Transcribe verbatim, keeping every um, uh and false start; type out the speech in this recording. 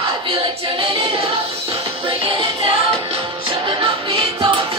I feel like turning it up, breaking it down, jumping my feet, don't.